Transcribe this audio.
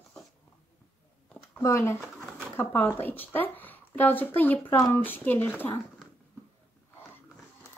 Böyle kapağı da içte. Birazcık da yıpranmış gelirken.